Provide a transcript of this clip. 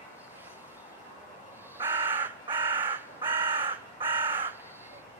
(no speech)